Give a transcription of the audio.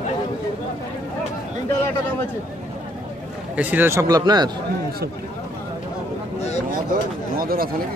এই সিরিয়াল সবগুলো আপনার? নজর আছে নাকি?